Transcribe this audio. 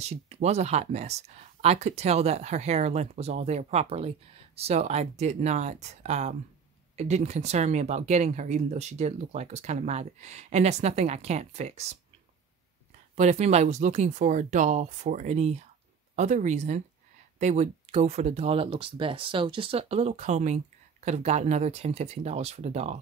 She was a hot mess. I could tell that her hair length was all there properly. So I did not, it didn't concern me about getting her, even though she did look like it was kind of matted. And that's nothing I can't fix. But if anybody was looking for a doll for any other reason, they would go for the doll that looks the best. So just a little combing could have got another $10, $15 for the doll.